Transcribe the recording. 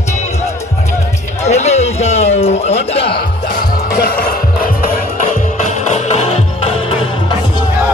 Eléyìí ga o, ọ̀ndà.